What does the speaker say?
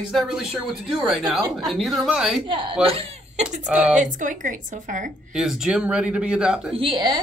He's not really sure what to do right now, and neither am I. Yeah. But it's going great so far. Is Jim ready to be adopted? He is.